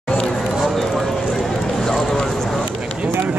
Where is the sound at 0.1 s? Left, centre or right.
Left.